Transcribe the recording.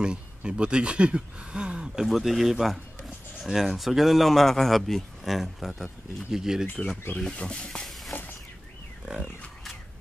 May butiki. May butiki pa. Ayan. So, ganun lang mga kahabi. Ayan. Igigilid ko lang to rito. Ayan.